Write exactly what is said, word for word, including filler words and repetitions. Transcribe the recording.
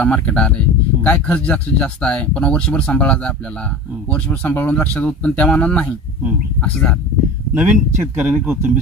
Market आलंय, काय खर्च जास्त जास्त आहे, पण वर्षभर सांभाळायचा आहे आपल्याला, वर्षभर सांभाळून द्राक्षाचं उत्पन्न त्या मानानं नाही, हं. असं झालं. नवीन शेतकऱ्यांनी कोथिंबीर.